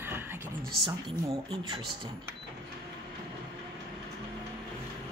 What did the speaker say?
I get into something more interesting.